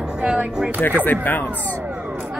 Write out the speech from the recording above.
Yeah, like right. Yeah, because they bounce.